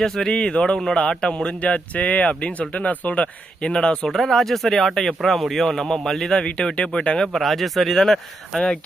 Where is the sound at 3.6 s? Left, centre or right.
Left.